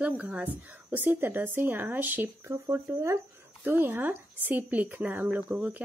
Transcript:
मतलब घास। उसी तरह से यहाँ शिप का फोटो है तो यहाँ शिप लिखना है हम लोगों को। क्या?